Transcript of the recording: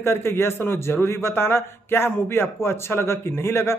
करके yes no जरूर ही बताना, क्या मूवी आपको अच्छा लगा कि नहीं लगा।